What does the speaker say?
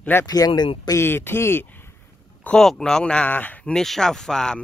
และเพียง1 ปีที่ โคกหนองนานิชาฟาร์ม